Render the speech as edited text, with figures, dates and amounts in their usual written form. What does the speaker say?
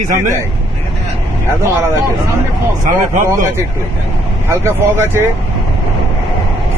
সামনে? একদম আলাদা taste। সামনে fog তো? আছে, একটু হালকা ফগ আছে।